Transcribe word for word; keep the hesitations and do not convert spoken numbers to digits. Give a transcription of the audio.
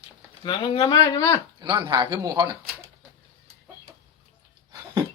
นั่งลงกันมาใช่ไหม นอนถ่าคือหมูเขาน่ะ